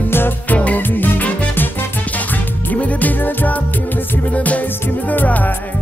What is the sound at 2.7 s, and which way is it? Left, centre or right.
Music, left.